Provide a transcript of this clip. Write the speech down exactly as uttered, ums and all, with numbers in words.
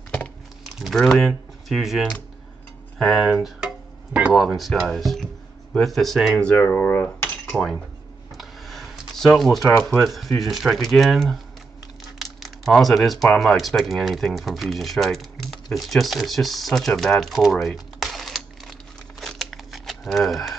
Brilliant, Fusion, and Evolving Skies with the same Zeraora coin. So we'll start off with Fusion Strike again. Honestly, at this point, I'm not expecting anything from Fusion Strike. It's just, it's just such a bad pull rate. Uh,